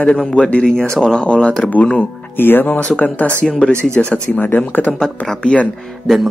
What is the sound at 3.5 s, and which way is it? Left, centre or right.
Speech, left.